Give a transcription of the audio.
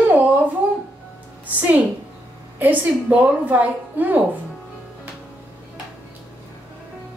Um ovo, sim, esse bolo vai um ovo.